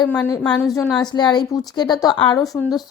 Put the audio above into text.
মানে মানুষজন আসলে। আর এই পুচকেটা তো আরও সুন্দর।